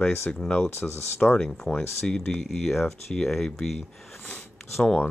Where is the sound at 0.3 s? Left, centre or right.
Left.